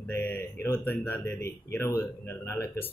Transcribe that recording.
இந்த 25ஆம் தேதி இரவுங்கிறதுனால.